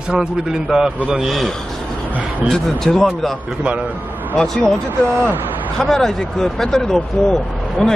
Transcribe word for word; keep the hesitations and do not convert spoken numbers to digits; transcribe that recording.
이상한 소리 들린다 그러더니 어쨌든 죄송합니다. 이렇게 말하는. 아, 지금 어쨌든 카메라 이제 그 배터리도 없고 오늘.